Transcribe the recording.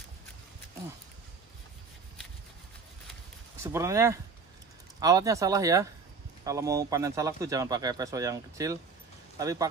Sebenarnya alatnya salah ya. Kalau mau panen salak tuh jangan pakai peso yang kecil, tapi